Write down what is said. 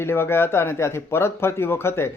લેવા ગયા હતા અને ત્યાંથી પરત ફરતી વખતે.